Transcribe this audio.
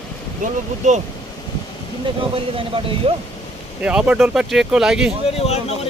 डोल्पा बुद्धो तिनवटा गाउँपालिका जाने बाटो यो। ए अप्पर डोल्पा ट्रेकको लागि।